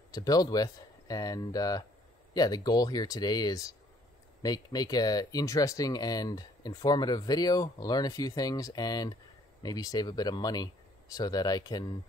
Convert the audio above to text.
to build with. And yeah, the goal here today is make a interesting and informative video, learn a few things, and maybe save a bit of money so that I can